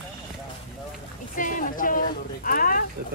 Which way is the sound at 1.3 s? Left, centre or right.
Left.